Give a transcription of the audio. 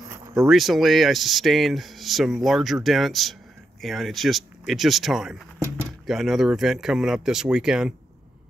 But recently I sustained some larger dents, and it's just time. Got another event coming up this weekend.